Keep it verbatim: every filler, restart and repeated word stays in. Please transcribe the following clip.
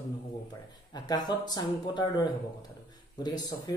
নহ'ব পাৰে, আকাশত চাং পতাৰ দৰে হ'ব কথাটো। গতিকে।